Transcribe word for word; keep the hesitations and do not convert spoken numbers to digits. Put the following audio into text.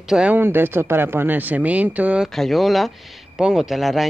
Esto es un de estos para poner cemento, escayola. Pongo telaraña.